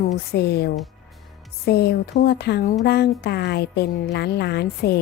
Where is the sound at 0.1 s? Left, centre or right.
Left.